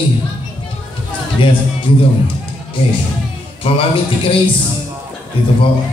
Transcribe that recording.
Yes, dito. Okay. Ma'am Amity Grace. Dito po.